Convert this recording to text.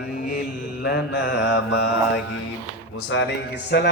লানা মাহি। মুসা আলাইহিস সালাম।